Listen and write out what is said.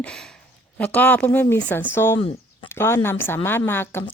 แล้วก็เพื่อนๆมีสารส้มก็นำสามารถมากำ